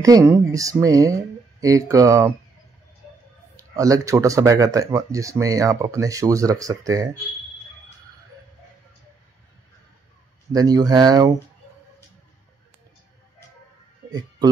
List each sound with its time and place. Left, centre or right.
0.0 s speech: centre
3.5 s speech: centre
10.5 s speech: centre